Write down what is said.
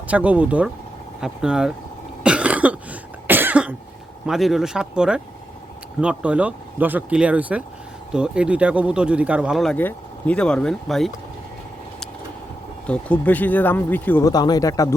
বাচ্চা কবুতর আপনার মাদির হলো 7 পরে, নটটা হলো দশক ক্লিয়ার হয়েছে। তো এই দুইটা কবুতর যদি কারো ভালো লাগে নিতে পারবেন ভাই। তো খুব বেশি যে দাম বিক্রি করবো তা না, এটা একটা।